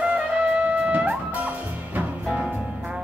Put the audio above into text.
(no speech)